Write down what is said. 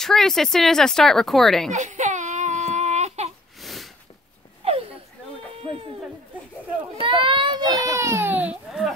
Truce as soon as I start recording. Mommy!